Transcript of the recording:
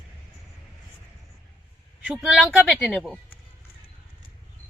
শুকনো লঙ্কা বেটে নেব।